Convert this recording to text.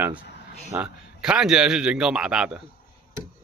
样子啊，看起来是人高马大的。